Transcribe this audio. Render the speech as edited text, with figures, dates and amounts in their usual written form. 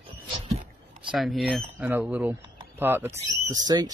Same here, another little part that's the seat.